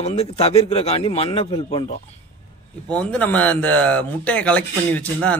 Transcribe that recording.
வந்து தவிர்க்கிறக்காண்டி மண்ணை ஃபில் பண்ணுறோம். இப்போ வந்து நம்ம இந்த முட்டையை கலெக்ட் பண்ணி வச்சுருந்தா.